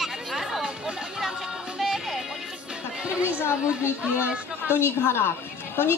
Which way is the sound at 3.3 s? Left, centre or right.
Left.